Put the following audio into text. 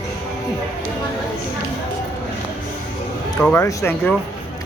So guys, thank you.